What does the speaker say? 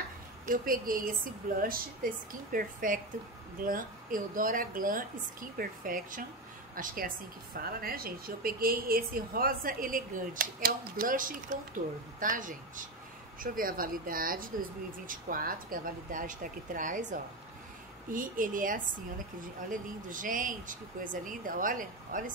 Eu peguei esse blush da Skin Perfect Glam, Eudora Glam Skin Perfection. Acho que é assim que fala, né, gente? Eu peguei esse rosa elegante. É um blush e contorno, tá, gente? Deixa eu ver a validade, 2024, que a validade tá aqui atrás, ó. E ele é assim, olha aqui, olha lindo, gente, que coisa linda, olha, olha.